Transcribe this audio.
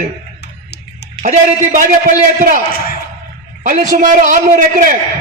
ಅದೇ ರೀತಿ ಬಾಗೇಪಲ್ಲಿ ಹತ್ರ ಅಲ್ಲಿ ಸುಮಾರು 600 ಎಕರೆ.